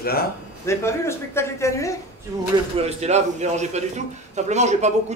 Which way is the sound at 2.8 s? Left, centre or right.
Right.